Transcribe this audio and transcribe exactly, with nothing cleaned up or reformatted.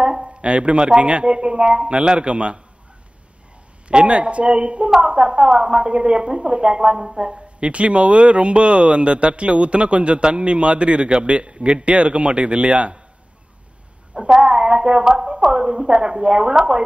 எப்படிமா இருக்கீங்க? நல்லா இருக்கம்மா. என்ன இட்லி மாவு கரெக்டா வர மாட்டேங்குது, எப்படின்னு சொல்லி கேட்கலாங்க சார். இட்லி மாவு ரொம்ப அந்த தட்டுல ஊத்துனா கொஞ்சம் தண்ணி மாதிரி இருக்கு, அப்படியே கெட்டியா இருக்க மாட்டேங்குது இல்லையா? சார் எனக்கு வத்தி போகுதுங்க சார், அப்படியே உள்ள போய்.